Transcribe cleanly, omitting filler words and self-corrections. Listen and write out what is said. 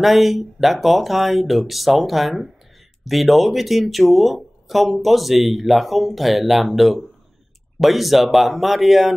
Nay đã có thai được 6 tháng, vì đối với Thiên Chúa không có gì là không thể làm được. Bấy giờ bà Maria.